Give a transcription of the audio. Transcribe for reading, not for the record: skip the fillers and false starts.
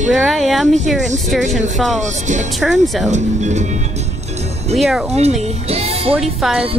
Where I am here in Sturgeon Falls, it turns out we are only 45